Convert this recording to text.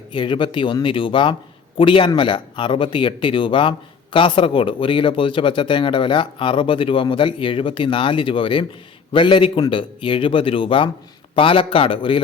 71 രൂപ. കുടിയാൻമല 68 രൂപ. കാസർഗോഡ് 1 കിലോ പൊതിച്ച പച്ചത്തേങ്ങയുടെ വില 60 രൂപ മുതൽ 74 രൂപ വരെയും. വെള്ളരിക്കുണ്ട് 70 രൂപ. പാലക്കാട് 1 കിലോ.